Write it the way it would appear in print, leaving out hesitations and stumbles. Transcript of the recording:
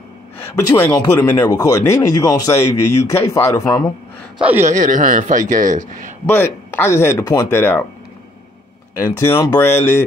But you ain't gonna put him in there with Cordina. You gonna save your UK fighter from him. So yeah, Eddie Hearn fake ass. But I just had to point that out. And Tim Bradley.